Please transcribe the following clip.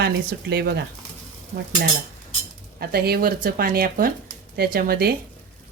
पाणी सुटलंय बघा मटणाला. आता हे वरचं पाणी आपण त्याच्यामध्ये.